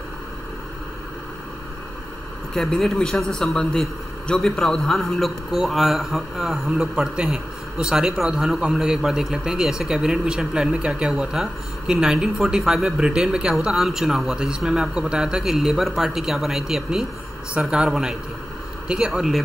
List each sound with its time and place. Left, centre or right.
2.5 s a man's voice: centre